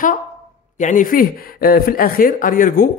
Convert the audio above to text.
يعني فيه في الأخير arrière-goût.